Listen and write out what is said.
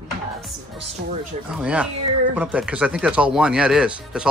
We have some more storage over here. Open up that, because I think that's all one. Yeah, it is. That's